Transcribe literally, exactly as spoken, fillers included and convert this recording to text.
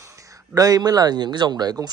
Đây mới là những cái dòng đẩy công suất.